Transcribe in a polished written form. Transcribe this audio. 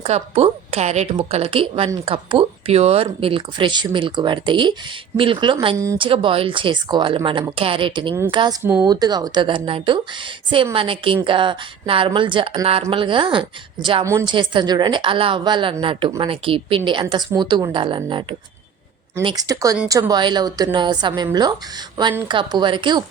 Cup carrot ముక్కలకి 1 cup pure milk, fresh milk పడతాయి. మిల్క్లో మంచిగా బాయిల్ చేసుకోవాలి మనము క్యారెట్ని, ఇంకా స్మూత్గా అవుతుంది అన్నట్టు. సేమ్ మనకి ఇంకా నార్మల్గా జామున్ చేస్తాం చూడండి, అలా అవ్వాలన్నట్టు. మనకి పిండి అంత స్మూత్గా ఉండాలన్నట్టు. నెక్స్ట్ కొంచెం బాయిల్ అవుతున్న సమయంలో 1 కప్పు వరకు.